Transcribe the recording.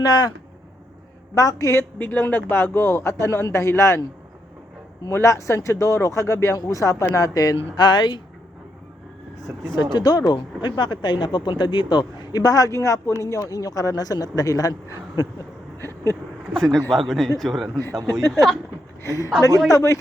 Na bakit biglang nagbago at ano ang dahilan? Mula San Teodoro, kagabi ang usapan natin ay San Teodoro. Ay, bakit tayo napapunta dito? Ibahagi nga po ninyo ang inyong karanasan at dahilan. Kasi nagbago na yung tsura ng taboy. Naging taboy. Naging taboy.